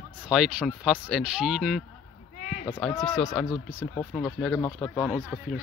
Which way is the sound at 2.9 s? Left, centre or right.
Centre.